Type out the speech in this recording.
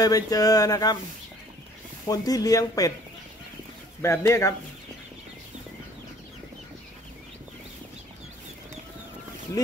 ไปเจอนะครับ คนที่เลี้ยงเป็ด แบบนี้ครับ